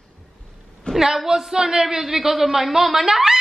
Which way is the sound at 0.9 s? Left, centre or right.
Centre.